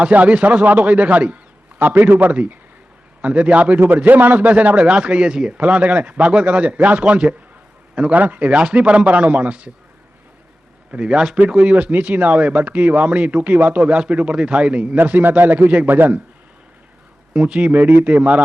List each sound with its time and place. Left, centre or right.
0.0 s a man's voice: centre
10.9 s a man's voice: centre
17.3 s a man's voice: centre